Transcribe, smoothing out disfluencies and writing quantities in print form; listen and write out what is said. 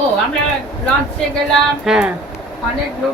আমরা লঞ্চে গেলাম। হ্যাঁ। অনেক লোক।